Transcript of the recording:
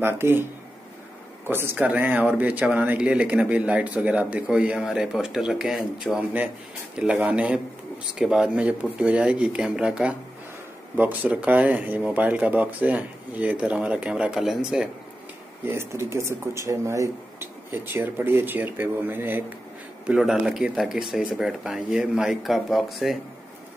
बाकी कोशिश कर रहे हैं और भी अच्छा बनाने के लिए, लेकिन अभी लाइट्स वगैरह आप देखो, ये हमारे पोस्टर रखे हैं जो हमने लगाने हैं। उसके बाद में जब पुट्टी हो जाएगी, कैमरा का बॉक्स रखा है, ये मोबाइल का बॉक्स है, ये इधर हमारा कैमरा का लेंस है, ये इस तरीके से कुछ है माइक, ये चेयर पड़ी है, चेयर पे वो मैंने एक पिलो डाल रखी है ताकि सही से बैठ पाए। ये माइक का बॉक्स है।